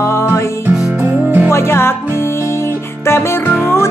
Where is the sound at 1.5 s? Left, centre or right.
Left.